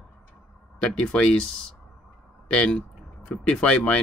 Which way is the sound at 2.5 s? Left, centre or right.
Centre.